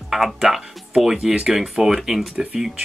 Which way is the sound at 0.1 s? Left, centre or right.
Centre.